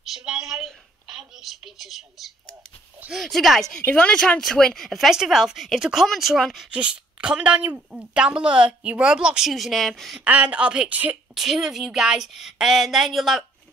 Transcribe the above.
So I haven't speak to friends. So guys, if you want to try to win a festive elf, if the comments are on, just comment down below your Roblox username, and I'll pick two of you guys, and then you'll have.